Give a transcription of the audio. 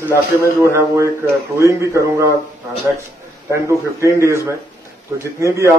इलाके में जो है वो एक टूरिंग भी करूंगा next 10 to 15 days में। तो जितनी भी आप